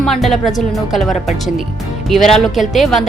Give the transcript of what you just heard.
మండల ప్రజలను కలవరపరిచింది. వివరాల్లోకెళ్తే 100